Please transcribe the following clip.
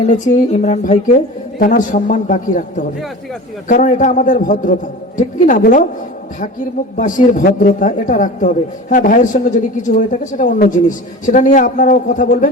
এনেছি ইমরান ভাইকে, তানার সম্মান বাকি রাখতে হবে, কারণ এটা আমাদের ভদ্রতা, ঠিক কি না বলো? ঢাকির মুখ বাসির ভদ্রতা এটা রাখতে হবে। হ্যাঁ, ভাইয়ের সঙ্গে যদি কিছু হয়ে থাকে সেটা অন্য জিনিস, সেটা নিয়ে আপনারাও কথা বলবেন।